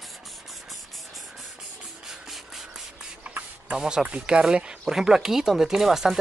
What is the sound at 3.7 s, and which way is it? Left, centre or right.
Speech, centre.